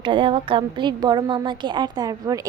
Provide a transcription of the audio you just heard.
দেওয়া কমপ্লিট বড় মামাকে। আর তারপর।